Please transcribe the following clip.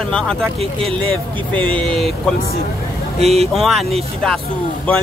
Antanke elèv ki fè kòmsi yon ane chita sou ban.